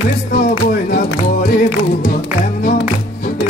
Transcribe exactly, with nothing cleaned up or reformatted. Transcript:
Ми з тобою на дворі було темно.